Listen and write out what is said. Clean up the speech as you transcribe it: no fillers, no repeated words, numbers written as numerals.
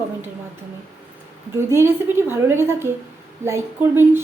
কমেন্টের মাধ্যমে। যদি এই রেসিপিটি ভালো লেগে থাকে লাইক করবেন।